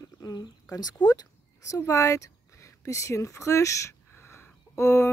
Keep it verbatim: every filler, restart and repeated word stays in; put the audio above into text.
Ganz gut, soweit, bisschen frisch. Und